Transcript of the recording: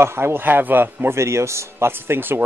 I will have more videos, lots of things to work.